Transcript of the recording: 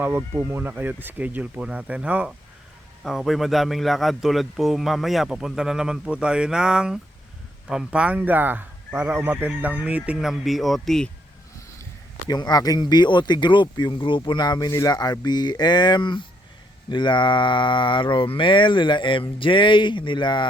Tumawag po muna kayo at schedule po natin. Ho. Ako po'y madaming lakad tulad po mamaya papunta na naman po tayo ng Pampanga para umattend ng meeting ng BOT. Yung aking BOT group, yung grupo namin nila RBM, nila Romel, nila MJ, nila